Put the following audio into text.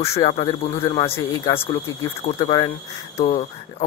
অবশ্যই আপনাদের বন্ধুদের মাঝে এই গাছগুলোকে গিফট করতে পারেন। তো।